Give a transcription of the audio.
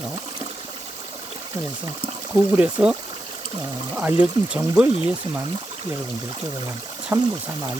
그래서 구글에서 알려준 정보에 의해서만 여러분들께 그냥 참고 삼아.